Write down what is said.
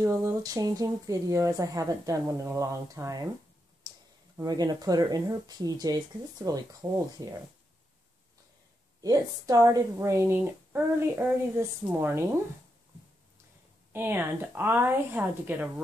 Do a little changing video as I haven't done one in a long time. And we're going to put her in her PJs because it's really cold here. It started raining early, early this morning. And I had to get a